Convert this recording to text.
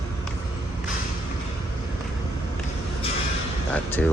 That too.